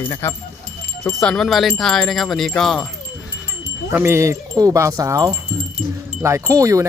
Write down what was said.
นะครับ สุขสันต์วันวาเลนไทน์นะครับ วันนี้ก็มีคู่บ่าวสาว หลายคู่อยู่นะ